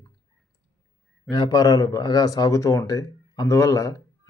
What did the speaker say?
వ్యాపారాలు బాగా సాగుతూ ఉంటాయి. అందువల్ల.